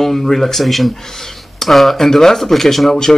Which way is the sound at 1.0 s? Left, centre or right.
Centre.